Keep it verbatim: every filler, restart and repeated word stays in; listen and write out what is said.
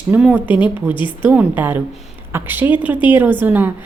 విష్ణుమూర్తిని పూజిస్తూ ఉంటారు. అక్షయ తృతీయ రోజున.